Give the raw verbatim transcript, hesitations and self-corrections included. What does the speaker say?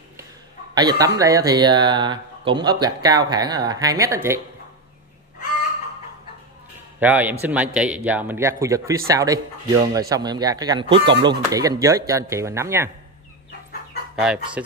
Ở nhà tắm đây thì cũng ốp gạch cao khoảng hai mét anh chị. Rồi em xin mời anh chị, giờ mình ra khu vực phía sau đi, vườn rồi xong em ra cái ranh cuối cùng luôn, em chỉ ranh giới cho anh chị mình nắm nha. Rồi.